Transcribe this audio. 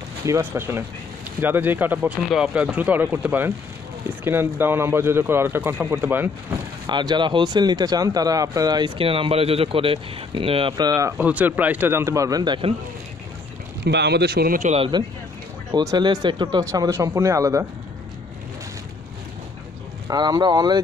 লিবাস ফ্যাশনে। যাদের যেই কালারটা পছন্দ আপনারা দ্রুত অর্ডার করতে পারেন, স্ক্রিনে দেওয়া নাম্বার যোগাযোগ করে অর্ডারটা কনফার্ম করতে পারেন। আর যারা হোলসেল নিতে চান তারা আপনারা স্ক্রিনের নাম্বারে যোগাযোগ করে আপনারা হোলসেল প্রাইসটা জানতে পারবেন, দেখেন, বা আমাদের শোরুমে চলে আসবেন। হোলসেলের সেক্টরটা হচ্ছে আমাদের সম্পূর্ণই আলাদা। আর আমরা অনলাইনে।